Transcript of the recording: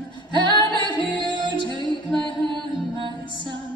And if you take my hand, my son.